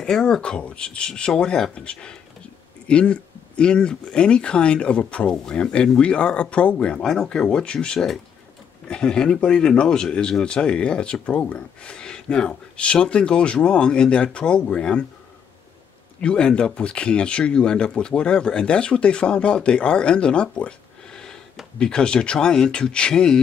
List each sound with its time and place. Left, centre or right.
0.0 s speech: centre
16.2 s speech: centre
21.1 s a sound: centre
21.7 s speech: centre